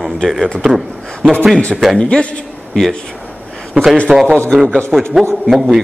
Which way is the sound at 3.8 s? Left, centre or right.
Right.